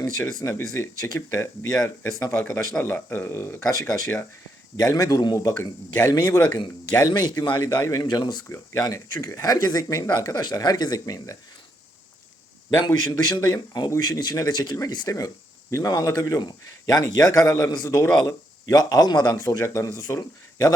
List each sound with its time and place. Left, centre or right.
0.0 s speech: left
2.7 s speech: left
7.1 s a man's voice: left
7.8 s speech: left
8.0 s a man's voice: left
8.4 s speech: left
8.8 s speech: left
12.8 s a man's voice: left